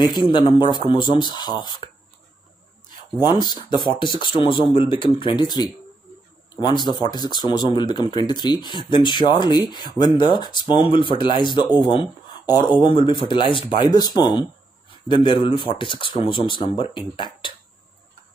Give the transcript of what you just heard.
Making the number of chromosomes halved. Once the 46 chromosome will become 23, once the 46 chromosome will become 23, then surely when the sperm will fertilize the ovum or ovum will be fertilized by the sperm, then there will be 46 chromosomes number intact.